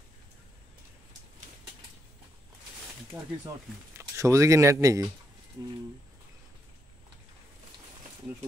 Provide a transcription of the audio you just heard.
সবুজে কি নেট নাকি?